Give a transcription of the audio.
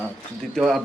দ্বিতীয়।